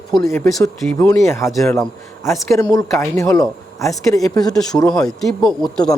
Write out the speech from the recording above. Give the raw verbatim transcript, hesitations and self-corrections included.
ফুল episode review নিয়ে হাজির হলাম। আজকের মূল কাহিনী হলো, আজকের এপিসোডে শুরু হয় তীব্র উত্তেজনা।